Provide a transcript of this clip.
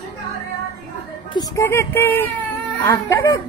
किसका काका है? आपका काका।